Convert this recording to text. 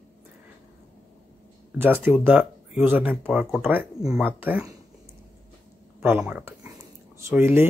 ಜಾಸ್ತಿ ಉದ್ದ user name ಕೊಟ್ಟರೆ ಮತ್ತೆ ಪ್ರಾಬ್ಲಮ್ ಆಗುತ್ತೆ. ಸೊ ಇಲ್ಲಿ.